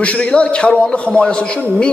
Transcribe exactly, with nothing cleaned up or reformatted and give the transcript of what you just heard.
Mushriklar karvonni himoyasi uchun ming.